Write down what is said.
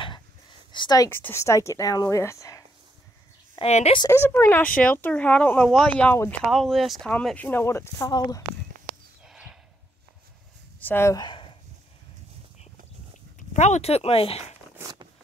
Stakes to stake it down with. And this is a pretty nice shelter. I don't know what y'all would call this. Comment if you know what it's called. So, probably took me